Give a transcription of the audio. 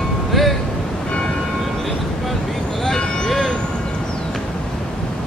Ring. Municipal, be alive. Yes.